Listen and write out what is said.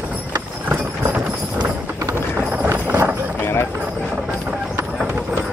Man,